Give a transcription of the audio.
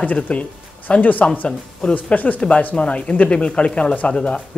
സാഹചര്യത്തിൽ സഞ്ജു സാംസൺ ഒരു specialist ബാറ്റ്സ്മാനായി Indian ടീമിൽ കളിക്കാനുള്ള സാധ്യത.